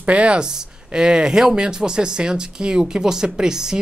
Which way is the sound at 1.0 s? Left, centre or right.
Centre.